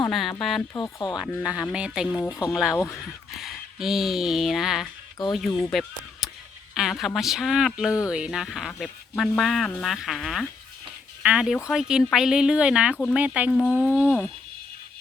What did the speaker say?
นะบ้านพ่อคอนนะคะ แม่แตงโมของเรา นี่นะคะ ก็อยู่แบบ ธรรมชาติเลยนะคะ แบบบ้านๆนะคะ เดี๋ยวค่อยกินไปเรื่อยๆนะ คุณแม่แตงโม